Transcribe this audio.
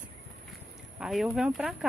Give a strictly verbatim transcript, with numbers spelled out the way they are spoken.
Aí eu venho pra cá.